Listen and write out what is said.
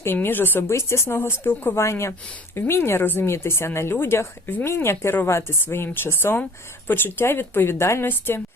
Міжособистісного спілкування, вміння розумітися на людях, вміння керувати своїм часом, почуття відповідальності.